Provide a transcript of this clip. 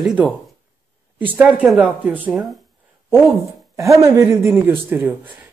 De o. İsterken rahatlıyorsun ya. O hemen verildiğini gösteriyor.